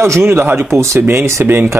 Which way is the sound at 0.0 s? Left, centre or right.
Right.